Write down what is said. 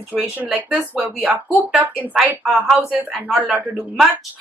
Situation like this where we are cooped up inside our houses and not allowed to do much.